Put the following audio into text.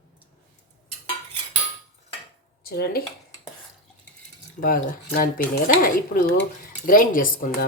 చూడండి, బాగా నానిపోయింది కదా. ఇప్పుడు గ్రైండ్ చేసుకుందాం.